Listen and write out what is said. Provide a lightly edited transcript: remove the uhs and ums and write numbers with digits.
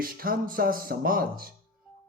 ज्येष्ठांचा समाज.